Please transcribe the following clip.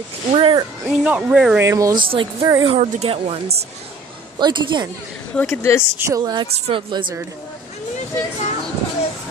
Rare, I mean, not rare animals, like very hard to get ones. Like again, look at this chillax frilled lizard.